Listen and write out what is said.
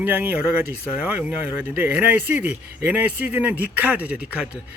용량이 여러 가지 있어요. 용량이 여러 가지인데 NiCd, NiCd는 니카드죠. 니카드.